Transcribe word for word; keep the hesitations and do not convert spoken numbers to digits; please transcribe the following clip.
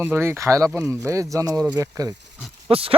गोंधळी खायला पण लय जनावर बेकार आहेत. बस.